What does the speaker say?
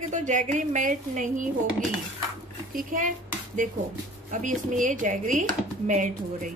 तो jaggery melt नहीं होगी, ठीक है। देखो अभी इसमें ये जैगरी मेल्ट हो रही।